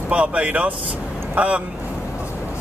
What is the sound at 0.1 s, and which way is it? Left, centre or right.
Speech, right.